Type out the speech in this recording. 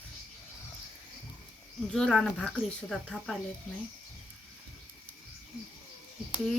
जोरानं भाकरीसुद्धा थापायला येत नाही. किती.